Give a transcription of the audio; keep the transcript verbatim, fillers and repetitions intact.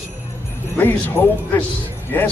Please hold this. Yes.